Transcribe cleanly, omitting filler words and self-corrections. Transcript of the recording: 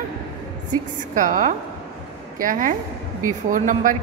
6 का क्या है? Before number.